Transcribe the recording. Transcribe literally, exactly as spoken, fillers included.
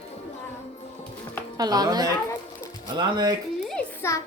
Alanek. Alanek! Lisa.